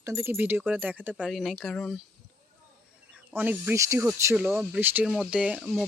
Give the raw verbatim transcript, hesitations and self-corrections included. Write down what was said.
আপনাদেরকে ভিডিও করে দেখাতে পারি নাই, কারণ অনেক বৃষ্টি হচ্ছিল, বৃষ্টির মধ্যে।